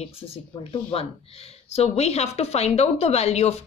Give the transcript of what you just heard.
X is equal to 1. So we have to find out the value of